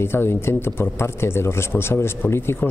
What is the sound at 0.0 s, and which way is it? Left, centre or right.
Speech, left.